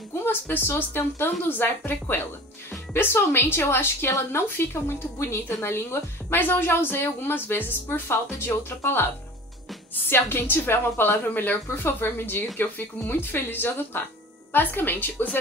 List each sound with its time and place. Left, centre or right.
0.2 s speech: left
11.2 s speech: left
11.7 s speech: left